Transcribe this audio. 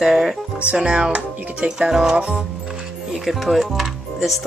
There. So now you could take that off. You could put this.